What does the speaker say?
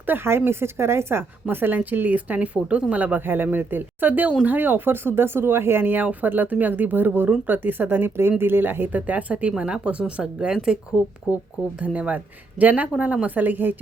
तर hi message करायचा, मसाल्यांची list आणि फोटो तुम्हाला बघायला मिळतील. सध्या उन्हाळी ऑफरसुद्धा सुरू आहे आणि या ऑफरला तुम्ही अगदी भरभरून प्रतिसाद आणि प्रेम दिलेलं आहे, तर त्यासाठी मनापासून सगळ्यांचे खूप खूप खूप धन्यवाद. ज्यांना कोणाला मसाले घ्यायचे